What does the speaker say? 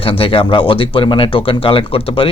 এখান থেকে আমরা অধিক পরিমাণে টোকেন কালেক্ট করতে পারি।